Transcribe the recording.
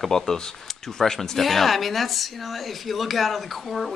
About those two freshmen stepping up. Yeah, I mean, that's, you know, if you look out on the court,